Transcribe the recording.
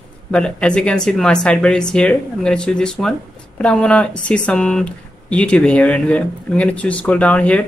But as you can see, my sidebar is here. I'm gonna choose this one, but I wanna see some YouTube here, and I'm gonna choose scroll down here.